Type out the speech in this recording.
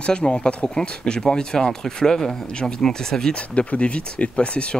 Ça, je me rends pas trop compte, mais j'ai pas envie de faire un truc fleuve, j'ai envie de monter ça vite, d'uploader vite et de passer sur